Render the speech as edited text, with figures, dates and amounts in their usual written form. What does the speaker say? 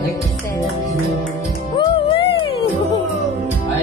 Woo!